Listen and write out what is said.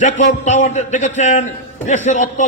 Jacob tower দেখেছেন, দেশের।